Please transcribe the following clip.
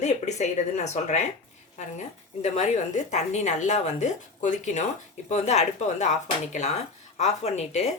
எப்படி செய்கிறதுன்னு நான் சொல்கிறேன் பாருங்கள். இந்த மாதிரி வந்து தண்ணி நல்லா வந்து கொதிக்கணும். இப்போ வந்து அடுப்பை வந்து ஆஃப் பண்ணிக்கலாம். ஆஃப் பண்ணிவிட்டு